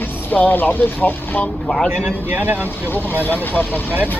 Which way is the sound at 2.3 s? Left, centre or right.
Right.